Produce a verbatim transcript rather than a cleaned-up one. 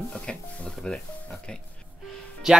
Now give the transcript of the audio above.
Okay, look over there. Okay. Jack.